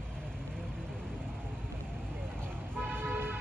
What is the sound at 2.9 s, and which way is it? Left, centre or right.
Car, right.